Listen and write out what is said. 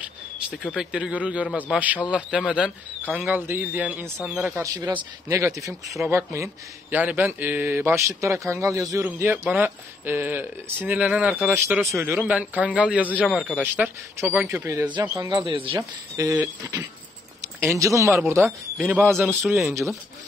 İşte köpekleri görür görmez maşallah demeden kangal değil diyen insanlara karşı biraz negatifim, kusura bakmayın. Yani ben başlıklara kangal yazıyorum diye bana sinirlenen arkadaşlara söylüyorum. Ben kangal yazacağım arkadaşlar. Çoban köpeği de yazacağım, kangal da yazacağım. Angel'ım var burada. Beni bazen ısırıyor Angel'ım.